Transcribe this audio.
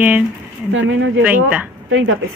Bien, también nos llegó 30 pesos.